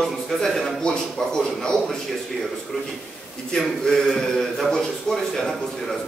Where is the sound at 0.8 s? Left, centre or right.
Centre.